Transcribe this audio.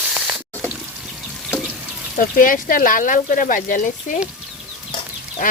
তো পেঁয়াজটা লাল লাল করে ভাজা নিচ্ছি।